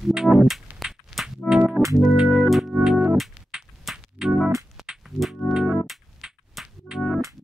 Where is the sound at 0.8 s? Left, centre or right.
Centre.